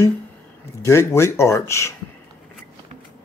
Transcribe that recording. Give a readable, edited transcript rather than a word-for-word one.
Gateway Arch.